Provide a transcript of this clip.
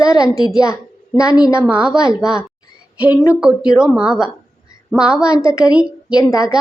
Sir ಅಂತಿದ್ಯಾ? ನಾನು ನಿನ್ನ ಮಾವ ಅಲ್ವಾ? ಹೆಣ್ಣು ಕೊಟ್ಟಿರೋ ಮಾವ, ಮಾವ ಅಂತ ಕರಿ ಎಂದಾಗ.